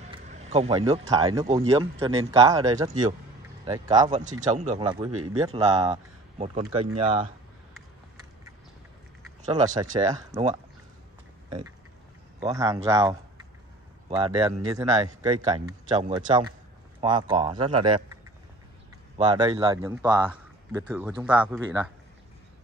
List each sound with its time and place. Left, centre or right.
0.0 s speech: centre
5.1 s speech: right
5.5 s speech: centre
9.5 s speech: centre
12.4 s speech: centre
19.1 s speech: centre